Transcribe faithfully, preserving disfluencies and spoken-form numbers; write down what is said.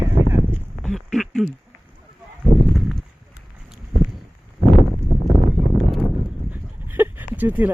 Cuti.